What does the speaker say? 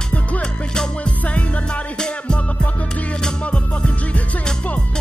The clip and go insane. A naughty head motherfucker D and the motherfucking G saying fuck.